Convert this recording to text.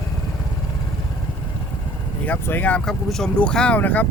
นี่ครับสวยงามครับคุณผู้ชมดูข้าวนะครับ